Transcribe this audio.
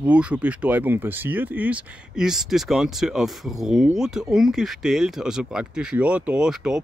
Wo schon Bestäubung passiert ist, ist das Ganze auf Rot umgestellt, also praktisch, ja, da